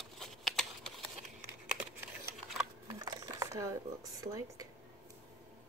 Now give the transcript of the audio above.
This is how it looks like.